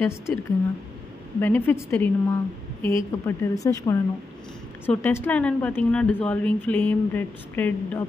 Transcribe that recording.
Test இருக்குங்க. Benefits தெரியணுமா? ஏகப்பட்ட ரிசர்ச் பண்ணணும். ஸோ டெஸ்ட்டில் என்னென்னு பார்த்தீங்கன்னா, dissolving flame, red spread.